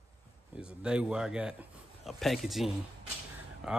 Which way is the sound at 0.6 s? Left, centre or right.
Centre.